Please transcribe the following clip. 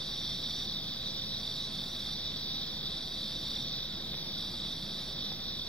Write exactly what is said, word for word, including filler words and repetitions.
(no speech)